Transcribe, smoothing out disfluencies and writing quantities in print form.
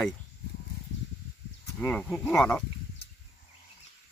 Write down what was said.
Không ngọt đâu.